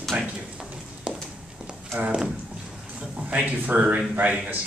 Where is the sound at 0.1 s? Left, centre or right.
Right.